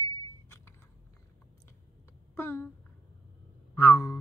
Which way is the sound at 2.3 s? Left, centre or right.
Left.